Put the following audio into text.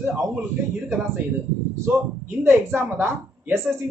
அவங்களுக்கு இருக்க தான் செய்யுது. ஸோ இந்த எக்ஸாமை தான் எஸ்எஸ்சி.